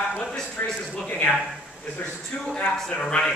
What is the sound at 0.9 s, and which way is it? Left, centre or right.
Speech, centre.